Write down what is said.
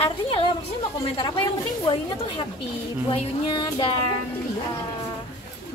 Artinya lah, maksudnya mau komentar apa, yang penting Bu Ayunya tuh happy, Bu Ayunya dan.